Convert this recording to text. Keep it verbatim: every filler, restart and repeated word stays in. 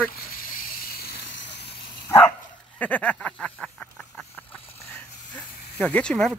Yeah, get you, Maverick.